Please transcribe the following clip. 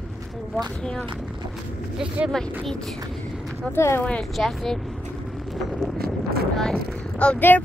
I'm walking on. This is my feet. Also, I wear a jacket. Guys. Oh, they're.